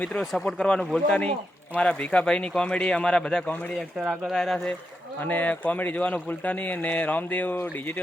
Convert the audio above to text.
મિત્રો, સપોર્ટ કરવાનું ભૂલતા નહીં. અમારા ભીખાભાઈની કોમેડી, અમારા બધા કોમેડી એક્ટર આગળ આવ્યા છે અને કોમેડી જોવાનું ભૂલતા નહીં. અને રામદેવ ડિજિટલ.